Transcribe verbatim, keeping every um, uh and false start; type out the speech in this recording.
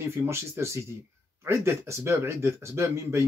في مانشستر سيتي. عدة أسباب عدة أسباب من بين.